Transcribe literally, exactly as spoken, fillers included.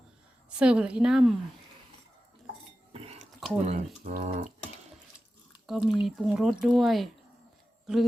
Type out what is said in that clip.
เสิร์ฟอีน้ำ คน ก็มีปรุงรสด้วย